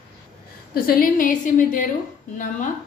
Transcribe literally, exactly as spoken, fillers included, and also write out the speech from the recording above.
तो चलिए मैं इसी में दे रहा हूँ नमक।